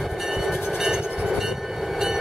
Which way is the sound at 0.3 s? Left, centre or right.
Centre.